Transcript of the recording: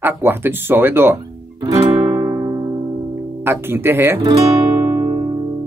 A quarta de Sol é Dó. A quinta é Ré.